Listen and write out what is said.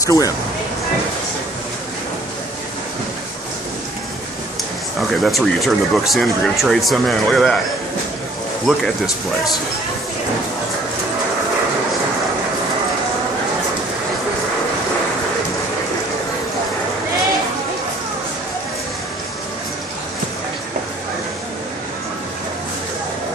Go in. Okay, that's where you turn the books in if you're going to trade some in. Look at that. Look at this place.